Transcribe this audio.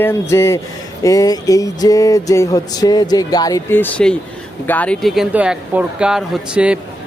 যে এই যে হচ্ছে যে গাড়িটি, সেই গাড়িটি কিন্তু এক প্রকার হচ্ছে।